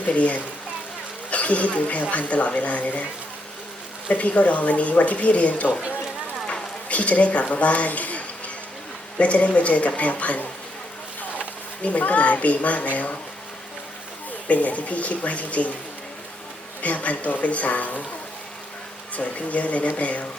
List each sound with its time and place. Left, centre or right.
0.0 s a woman's voice: left
4.1 s a woman's voice: left
6.5 s a sound: left
7.5 s a woman's voice: left
14.4 s a woman's voice: left
16.8 s a woman's voice: left
19.1 s a woman's voice: left